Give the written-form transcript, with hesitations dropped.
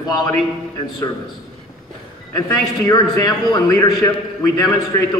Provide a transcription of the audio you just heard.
Quality and service. And thanks to your example and leadership, we demonstrate the